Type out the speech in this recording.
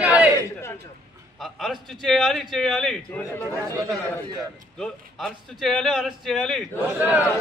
Arrest చేయాలి, చేయాలి, arrest చేయాలి, అరెస్ట్ చేయాలి.